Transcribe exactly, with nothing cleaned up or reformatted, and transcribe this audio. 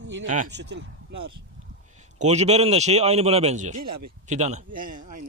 Yeni Heh. ektim şıtıl nar. Goji berry'nin de şeyi aynı buna benziyor. Değil abi. Fidanı. He, aynı.